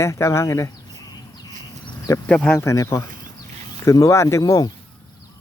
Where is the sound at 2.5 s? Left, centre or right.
Left.